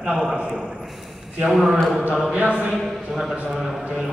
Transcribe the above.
La vocación. Si a uno no le gusta lo que hace, si a una persona no le gusta lo